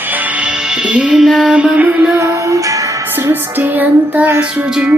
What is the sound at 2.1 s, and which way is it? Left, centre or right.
Music, right.